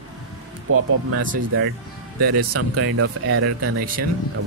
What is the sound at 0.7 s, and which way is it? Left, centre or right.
Speech, right.